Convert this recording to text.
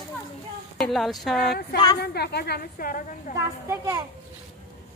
লাল শাক গাছ থেকে।